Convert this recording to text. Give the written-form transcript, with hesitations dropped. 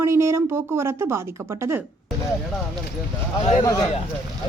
மணி நேரம் போக்குவரத்து பாதிக்கப்பட்டது.